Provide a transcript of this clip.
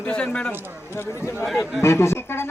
ఎక్కడ?